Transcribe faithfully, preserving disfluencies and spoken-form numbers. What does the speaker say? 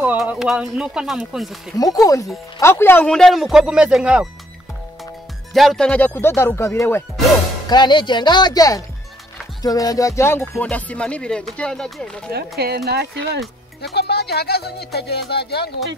Wa- wa- nuko nta mukunzi ufite. Umukunzi? Aho kuyankunda ari umukobwa umeze nkawe, byaruta nkajya kudoda rugabire we. Karanegeye ngaho, genda. Ibyo birenge wagira ngo uponda sima n'ibirenge. Genda, genda. Okay, nta kibazo. Niko mbange ihagaze unyitegereza wagira ngo.